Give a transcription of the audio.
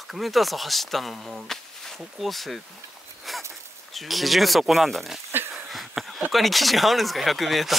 100m 走走ったのも高校生。基準そこなんだね。他に基準あるんですか、100m。